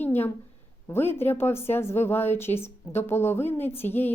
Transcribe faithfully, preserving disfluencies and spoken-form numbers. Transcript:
Видряпався, звиваючись до половини цієї.